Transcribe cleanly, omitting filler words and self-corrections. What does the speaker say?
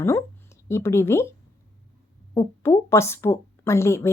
ఇప్పుడు ఇవి ఉప్పు, పసుపు మళ్ళీ.